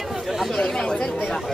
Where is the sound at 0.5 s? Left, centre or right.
Centre.